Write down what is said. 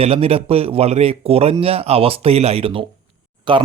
ജലനിരപ്പ് വളരെ കുറഞ്ഞ അവസ്ഥയിലായിരുന്നു.